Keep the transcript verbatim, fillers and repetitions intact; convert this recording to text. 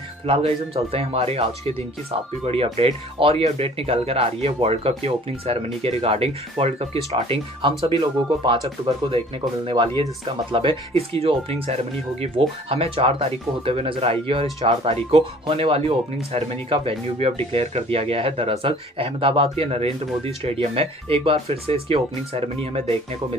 फिलहाल गाइस हम चलते हैं हमारे आज के दिन की सातवीं बड़ी अपडेट, और ये अपडेट निकल कर आ रही है वर्ल्ड कप की ओपनिंग सेरेमनी के regarding. World cup की स्टार्टिंग हम सभी लोगों को पांच अक्टूबर को देखने को मिलने वाली है, जिसका मतलब है इसकी जो ओपनिंग सेरेमनी होगी वो हमें चार तारीख को होते हुए नजर आएगी और इस चार तारीख को होने वाली ओपनिंग सेरेमनी का वेन्यू भी अब डिक्लेयर कर दिया गया है। दरअसल अहमदाबाद के नरेंद्र मोदी स्टेडियम में एक बार फिर से इसकी ओपनिंग सेरेमनी हमें देखने को मिल।